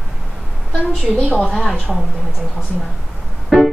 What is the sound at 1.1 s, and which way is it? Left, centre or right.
Speech, left.